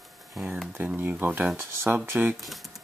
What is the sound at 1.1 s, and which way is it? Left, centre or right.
Speech, right.